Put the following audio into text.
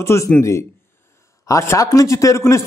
చూసింది. ఆ షాక్ నుంచి తేరుకుని.